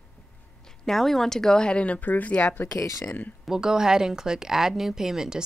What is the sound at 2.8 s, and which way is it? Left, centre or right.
Speech, left.